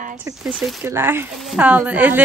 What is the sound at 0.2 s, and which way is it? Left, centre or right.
A woman's voice, centre.